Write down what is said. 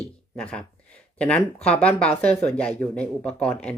นะครับ ฉะนั้น Carbon Browser ส่วนใหญ่อยู่ในอุปกรณ์